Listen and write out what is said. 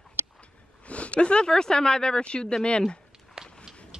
This is the first time I've ever shooed them in.